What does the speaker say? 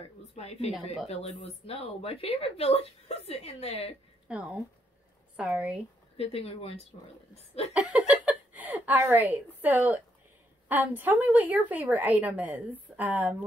Was my favorite villain was no, my favorite villain was in there. Oh, sorry. Good thing we weren't in New Orleans. All right, so tell me what your favorite item is.